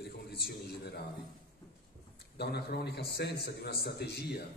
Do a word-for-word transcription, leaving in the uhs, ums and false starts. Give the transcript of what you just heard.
Delle condizioni generali, da una cronica assenza di una strategia.